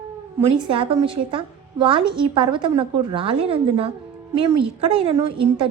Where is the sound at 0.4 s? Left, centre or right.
Centre.